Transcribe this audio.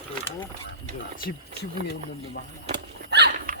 그리고 이제 집 지붕에 있는 놈 하나.